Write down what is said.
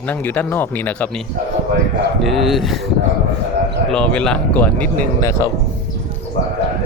นั่งอยู่ด้านนอกนี่นะครับนี่ หรือ รอเวลาก่อนนิดนึงนะครับ